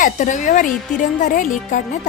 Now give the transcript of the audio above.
रविवारी तिरंगा रॅली काढण्यात.